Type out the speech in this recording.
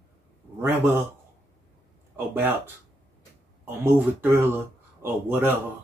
ramble about a movie thriller or whatever.